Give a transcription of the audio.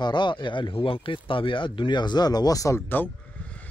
رائعة، الهواء نقي، الطبيعة، الدنيا غزاله، وصل الضوء.